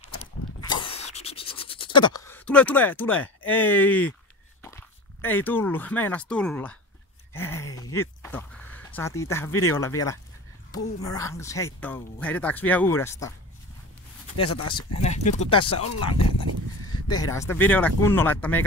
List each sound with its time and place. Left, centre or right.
0.2 s a sound: centre
4.6 s speech: centre
14.4 s speech: left
15.0 s speech: centre